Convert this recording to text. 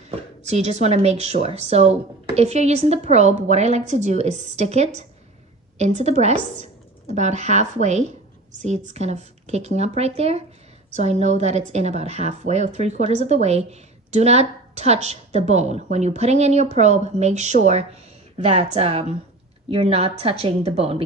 So you just want to make sure. So if you're using the probe, what I like to do is stick it into the breast about halfway. See, it's kind of kicking up right there. So I know that it's in about halfway or 3/4 of the way. Do not touch the bone. When you're putting in your probe, make sure that you're not touching the bone.